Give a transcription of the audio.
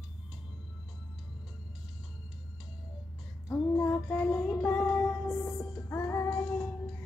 Ang nakalipas ay.